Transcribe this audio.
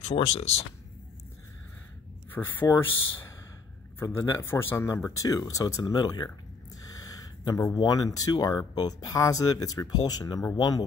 Forces. For the net force on number 2, so it's in the middle here. Number 1 and 2 are both positive, it's repulsion. Number 1 will